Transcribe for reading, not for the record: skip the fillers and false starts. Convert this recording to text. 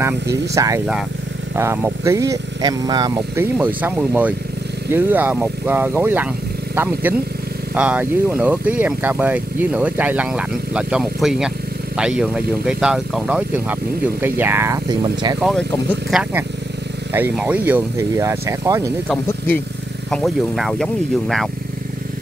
Nam chỉ xài là 1 ký em 1 ký 10 60 10 với một gói lăng 89, với nửa ký MKB với nửa chai lăng lạnh là cho một phi nha. Tại vườn này vườn cây tơ, còn đối trường hợp những vườn cây già thì mình sẽ có cái công thức khác nha. Tại vì mỗi vườn thì sẽ có những cái công thức riêng, không có vườn nào giống như vườn nào.